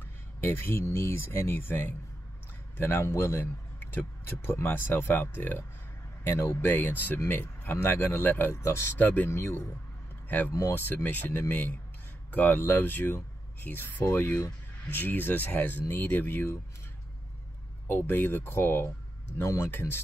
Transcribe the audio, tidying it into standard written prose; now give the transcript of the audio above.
If he needs anything, then I'm willing to put myself out there and obey and submit. I'm not going to let a stubborn mule have more submission than me. God loves you. He's for you. Jesus has need of you. Obey the call. No one can